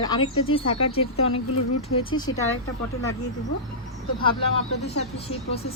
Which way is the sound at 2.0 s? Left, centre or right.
Centre.